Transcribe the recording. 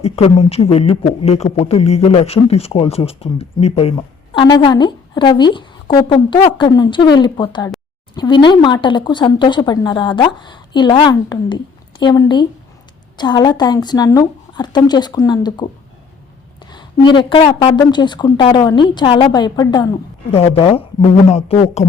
ఇక్కడి నుంచి వెళ్ళిపో, లేకపోతే లీగల్ యాక్షన్ తీసుకోవాల్సి వస్తుంది నీ పైన. అనగానే రవి కోపంతో అక్కడి నుంచి వెళ్ళిపోతాడు. వినయ్ మాటలకు సంతోషపడిన రాధ ఇలా అంటుంది, ఏమండి, చాలా thanks నన్ను అర్థం చేసుకున్నందుకు. మీరెక్కడ అపార్థం చేసుకుంటారో అని చాలా భయపడ్డాను. రాధా, నువ్వు నాతో ఒక్క